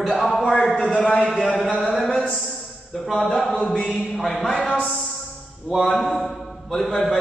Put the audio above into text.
The upward to the right diagonal elements, the product will be I minus 1 multiplied by